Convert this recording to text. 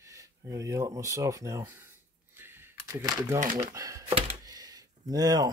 I gotta yell at myself now. Pick up the gauntlet. Now,